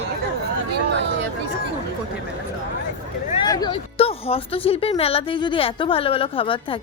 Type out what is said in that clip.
Food কোর্টের মেলা। তো হস্তশিল্পের মেলাতেই যদি এত ভালো ভালো খাবার থাকে।